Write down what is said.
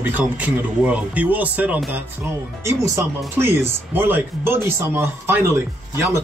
Become king of the world. He will sit on that throne. Imu-sama, please. More like Buggy-sama. Finally, Yamato.